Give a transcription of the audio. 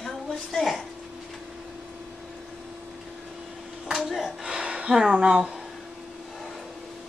How was that? What was that? I don't know.